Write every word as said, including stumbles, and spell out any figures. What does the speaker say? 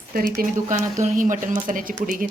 तर इथे मी दुकानातून ही मटण मसाल्याची पुडी घेतली.